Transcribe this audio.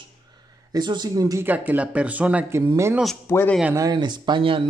Eso significa que la persona que menos puede ganar en España.